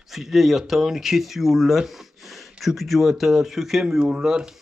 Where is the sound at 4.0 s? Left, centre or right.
Centre.